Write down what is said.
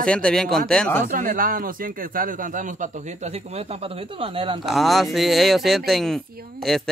Siente bien contento. Nosotros anhelábamos 100 quetzales cuando estábamos patojitos, así como ellos están patojitos, lo anhelan también. Ah, sí, ellos sienten